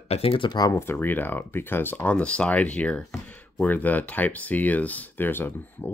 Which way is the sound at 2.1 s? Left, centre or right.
Left.